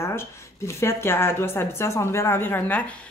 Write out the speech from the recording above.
Puis le fait qu'elle doit s'habituer à son nouvel environnement.